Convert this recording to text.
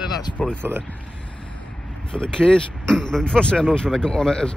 And that's probably for the case. But the first thing I noticed when I got on it is